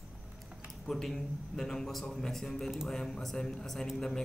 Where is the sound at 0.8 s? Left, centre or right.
Centre.